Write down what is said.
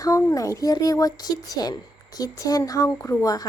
ห้องไหนที่เรียกว่า kitchen? Kitchen ห้องครัวค่ะ